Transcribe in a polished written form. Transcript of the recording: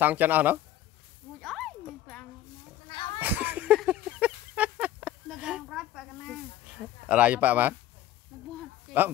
សង់ចិនអស់ណោះ រួចអើយមានប្រាំងនៅខាងរដ្ឋបកណា រ៉ៃប៉ាបាទ។